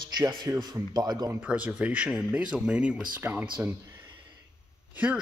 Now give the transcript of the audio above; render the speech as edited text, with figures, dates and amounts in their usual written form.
Jeff here from Bygone Preservation in Mazomanie, Wisconsin. Here